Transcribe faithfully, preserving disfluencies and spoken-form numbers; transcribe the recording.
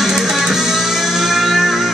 (no speech)